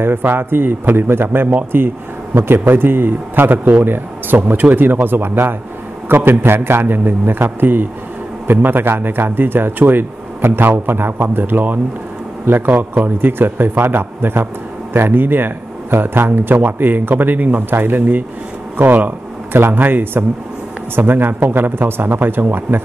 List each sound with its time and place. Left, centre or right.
0.0 s a man's voice: right
12.7 s a man's voice: right
13.2 s speech: right
19.5 s speech: right